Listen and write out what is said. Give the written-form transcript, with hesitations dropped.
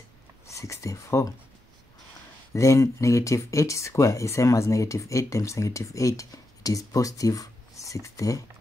64. Then negative 8 square is same as negative 8 times negative 8, it is positive 60.